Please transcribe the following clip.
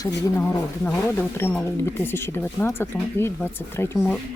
Дві нагороди. Нагороди отримали у 2019 і 2023.